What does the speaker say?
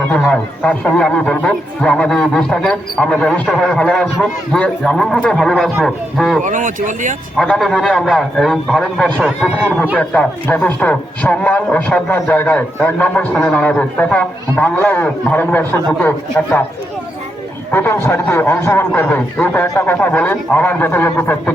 হয়। তার সঙ্গে আমি বলবো যে আমাদের এই দেশটাকে আমরা যথেষ্টভাবে ভালোবাসবো, যে এমনভাবে ভালোবাসবো যে আগামী দিনে আমরা এই ভারতবর্ষ পৃথিবীর বুকে একটা যথেষ্ট সম্মান ও শ্রদ্ধার জায়গায় এক নম্বর স্থানে দাঁড়াবে, তথা বাংলা ও ভারতবর্ষের বুকে একটা প্রথম সারিতে অংশগ্রহণ করবে। এই কয়েকটা কথা বলে আবার যথাযোগ্য প্রত্যেক।